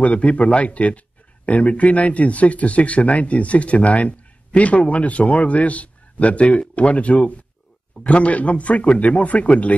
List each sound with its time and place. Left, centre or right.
0.0 s speech: left